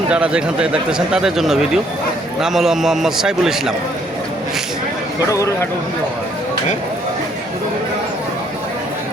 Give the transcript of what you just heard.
যারা যেখান থেকে দেখতেছেন তাদের জন্য ভিডিও। নাম হলো মোহাম্মদ সাইফুল ইসলাম। ছোট গরুর হাট। হ্যাঁ।